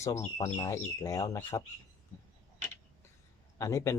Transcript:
ส้มพรไม้อีกแล้วนะครับ อันนี้เป็น